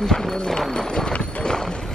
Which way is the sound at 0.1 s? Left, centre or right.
Centre.